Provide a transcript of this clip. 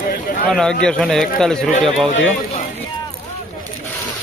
અને 1141 રૂપિયા ભાવ થયો.